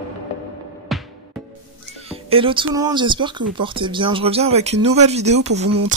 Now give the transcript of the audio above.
Hello tout le monde, j'espère que vous portez bien. Je reviens avec une nouvelle vidéo pour vous montrer.